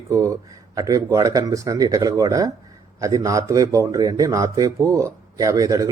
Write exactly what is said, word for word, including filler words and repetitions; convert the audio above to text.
మీకు అటువైపు గోడ కనిపిస్తుంది, ఇటుకల గోడ. అది నార్త్ వైపు బౌండరీ అండి. నార్త్ వైపు యాభై ఐదు అడుగులు.